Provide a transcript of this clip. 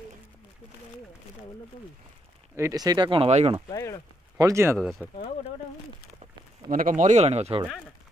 ଏଇଟା ସେଇଟା କ'ଣ ବାଇଗଣ? ଫଳିଛି ନା ତା ଦେହରେ? ମାନେ କ'ଣ ମରିଗଲାଣି ଗଛ ଗୁଡ଼ା?